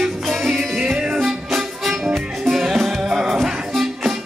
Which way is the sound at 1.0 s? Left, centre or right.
Centre.